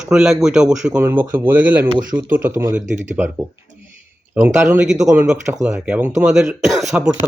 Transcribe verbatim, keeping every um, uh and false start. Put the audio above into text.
লাগবে এটা অবশ্যই কমেন্ট বক্সে বলে গেলে আমি অবশ্যই উত্তরটা তোমাদের দিয়ে দিতে পারবো, এবং তার জন্য কিন্তু কমেন্ট বক্সটা খোলা থাকে এবং তোমাদের সাপোর্ট।